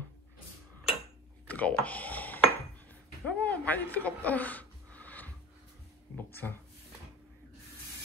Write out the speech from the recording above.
뜨거워. 여보, 많이 뜨겁다. 녹차.